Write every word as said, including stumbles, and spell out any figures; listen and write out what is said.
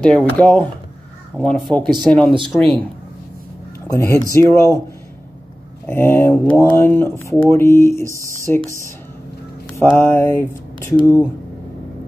There we go. I want to focus in on the screen. I'm gonna hit zero and one forty-six five two.